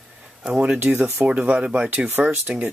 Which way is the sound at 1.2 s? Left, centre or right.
Right.